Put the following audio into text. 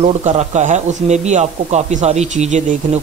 कर रखा है, उसमें भी आपको काफ़ी सारी चीज़ें देखने।